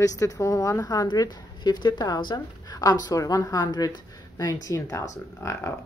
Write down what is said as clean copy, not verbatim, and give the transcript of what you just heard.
Listed for 150,000. I'm sorry, 119,000.